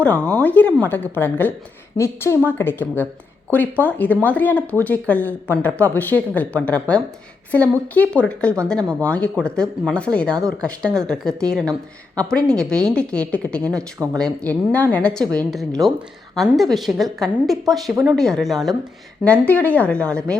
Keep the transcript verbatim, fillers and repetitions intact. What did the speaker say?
ஒரு ஆயிரம் மடங்கு பலன்கள் நிச்சயமாக கிடைக்குங்க. குறிப்பாக இது மாதிரியான பூஜைகள் பண்ணுறப்ப, அபிஷேகங்கள் பண்ணுறப்ப சில முக்கிய பொருட்கள் வந்து நம்ம வாங்கி கொடுத்து மனசில் ஏதாவது ஒரு கஷ்டங்கள் இருக்குது, தீரணும் அப்படின்னு நீங்கள் வேண்டி கேட்டுக்கிட்டீங்கன்னு வச்சுக்கோங்களேன், என்ன நினச்சி வேண்டுறீங்களோ அந்த விஷயங்கள் கண்டிப்பாக சிவனுடைய அருளாலும் நந்தியுடைய அருளாலுமே.